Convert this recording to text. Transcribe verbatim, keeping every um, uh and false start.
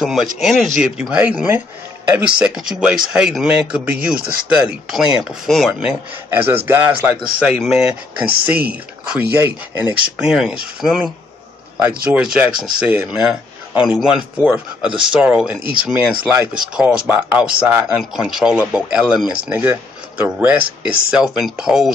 Too much energy if you hating, man. Every second you waste hating, man, could be used to study, plan, perform, man. As us guys like to say, man, conceive, create, and experience. You feel me? Like George Jackson said, man, only one-fourth of the sorrow in each man's life is caused by outside uncontrollable elements, nigga. The rest is self-imposed.